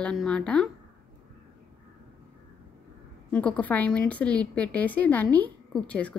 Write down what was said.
అన్నమాట. ఇంకొక 5 minutes lid పెట్టేసి దాన్ని కుక్ చేసుకుందాం.